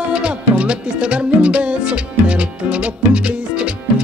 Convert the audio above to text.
Prometiste darme un beso, pero tú no lo cumpliste.